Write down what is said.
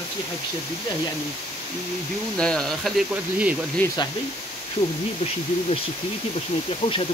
نصيحة في سبيل الله، يعني يديروا لنا، خليه يقعد لهيه، يقعد لهيه صاحبي، شوف لهيه باش يديروا لنا ال sécurité باش ما يطيحوش. هذوك.